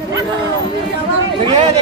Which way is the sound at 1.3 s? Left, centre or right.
Centre.